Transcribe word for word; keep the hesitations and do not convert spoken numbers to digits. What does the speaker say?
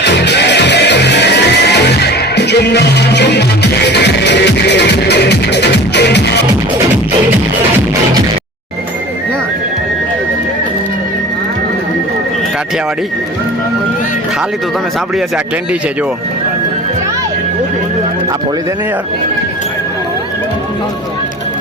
કાઠિયાવાડી ખાલી તો તમે સાંભળી હશે. આ કેન્ડી છે, જુઓ. આ ખોલી દે ને યાર.